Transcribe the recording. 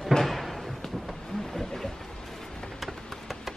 There we go.